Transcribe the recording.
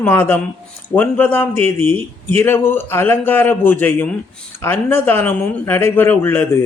மாதம் 9ஆம் தேதி இரவு அலங்கார பூஜையும் அன்னதானமும் நடைபெற உள்ளது.